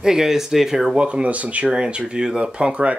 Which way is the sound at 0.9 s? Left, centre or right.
Right.